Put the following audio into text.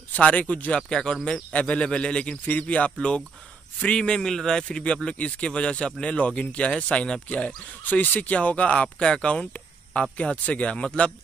सारे कुछ जो आपके अकाउंट में अवेलेबल है, लेकिन फिर भी आप लोग फ्री में मिल रहा है, फिर भी आप लोग इसके वजह से आपने लॉगिन किया है, साइन अप किया है। सो इससे क्या होगा, आपका अकाउंट आपके हाथ से गया, मतलब।